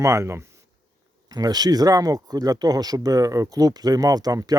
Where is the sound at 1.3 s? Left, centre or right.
Right.